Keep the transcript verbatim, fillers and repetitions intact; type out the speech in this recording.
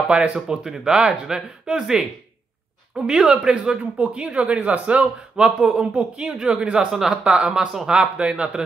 Aparece a oportunidade, né? Então, assim, o Milan precisou de um pouquinho de organização, uma, um pouquinho de organização na armação rápida e na transição.